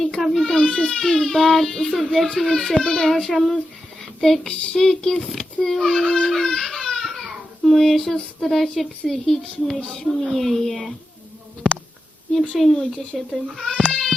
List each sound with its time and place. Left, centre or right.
0.0 s goat: centre
0.3 s a child's voice: centre
3.2 s a woman's voice: centre
4.4 s a sound: centre
4.9 s a child's voice: centre
5.6 s a sound: left
5.9 s a child's voice: centre
12.5 s a woman's voice: centre
13.8 s a sound: centre